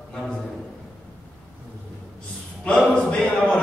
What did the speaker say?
na miséria. Planos bem elaborados.